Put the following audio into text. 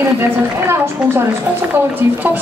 31 en aan sponsor het sponsorcollectief Top.